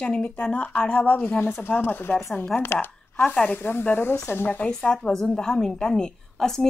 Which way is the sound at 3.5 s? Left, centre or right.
Left.